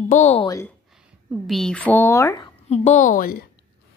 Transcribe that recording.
Ball. B for ball.